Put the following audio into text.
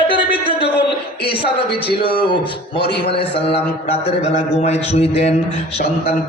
পেটের ভিতরে যখন ঈসা নবী ছিল, মরিয়ম আলাইহিস সালাম রাতের বেলা ঘুমায় শুইতেন, সন্তান।